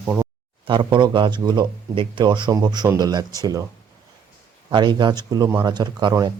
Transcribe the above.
তারপরও গাছগুলো দেখতে অসম্ভব সুন্দর লাগছিল। আর এই গাছগুলো মারা যাওয়ার কারণ।